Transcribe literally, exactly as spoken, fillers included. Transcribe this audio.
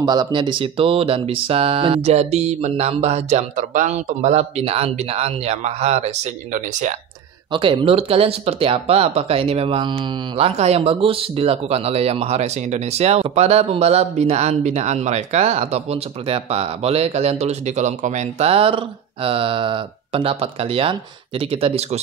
Pembalapnya di situ dan bisa menjadi menambah jam terbang pembalap binaan-binaan Yamaha Racing Indonesia. Oke, menurut kalian seperti apa? Apakah ini memang langkah yang bagus dilakukan oleh Yamaha Racing Indonesia kepada pembalap binaan-binaan mereka ataupun seperti apa? Boleh kalian tulis di kolom komentar eh, pendapat kalian. Jadi kita diskusi.